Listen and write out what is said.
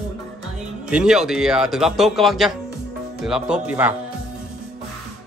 Tín hiệu thì từ laptop các bác nhé, từ laptop đi vào.